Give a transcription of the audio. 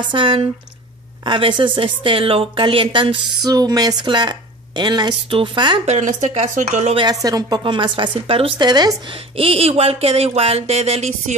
Hacen, a veces lo calientan su mezcla en la estufa, pero en este caso yo lo voy a hacer un poco más fácil para ustedes y igual queda igual de delicioso.